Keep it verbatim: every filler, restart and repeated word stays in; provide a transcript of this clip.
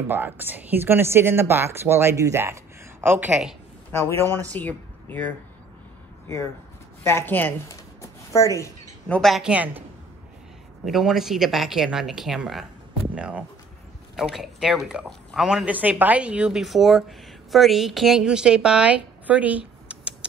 Box. He's gonna sit in the box while I do that. Okay. No, we don't wanna see your, your, your back end. Ferdy, no back end. We don't wanna see the back end on the camera. No. Okay, there we go. I wanted to say bye to you before. Ferdy, can't you say bye? Ferdy.